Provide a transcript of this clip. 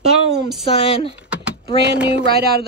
Boom, son. Brand new right out of